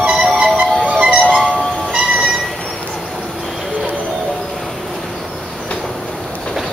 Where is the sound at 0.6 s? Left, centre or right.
Right.